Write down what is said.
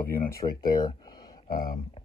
Units right there.